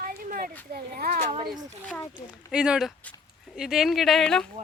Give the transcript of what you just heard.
ಇದು ನೋಡು, ಇದೇನು ಗಿಡ ಹೇಳು?